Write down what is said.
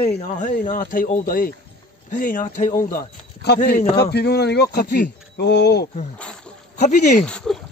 Ҳей на, ҳей на, тай овда, эй. Ҳей на, тай овда. Қапи, қапи, нуна нигоҳ, қапи. О. Қапиди.